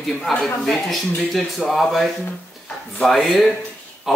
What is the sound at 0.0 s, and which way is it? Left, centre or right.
Speech, centre.